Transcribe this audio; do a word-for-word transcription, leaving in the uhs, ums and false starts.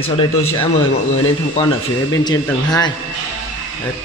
Sau đây tôi sẽ mời mọi người lên tham quan ở phía bên trên tầng hai. Đấy.